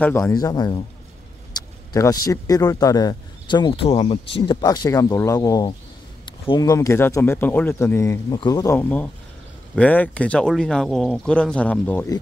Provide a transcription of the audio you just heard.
살도 아니잖아요. 제가 11월 달에 전국 투어 한번 진짜 빡세게 한번 놀라고 후원금 계좌 좀 몇 번 올렸더니 뭐 그것도 뭐 왜 계좌 올리냐고 그런 사람도.